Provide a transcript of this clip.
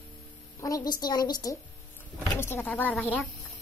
অনেক বৃষ্টি, অনেক বৃষ্টি, বৃষ্টির কথা বলার বাহিরে।